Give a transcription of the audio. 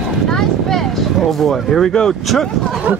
Nice fish. Oh boy, here we go. Chuck.